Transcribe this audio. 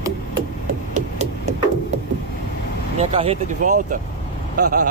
Minha carreta de volta.